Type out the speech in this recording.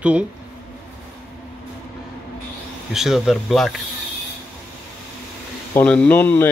2, you see that they're black. On a non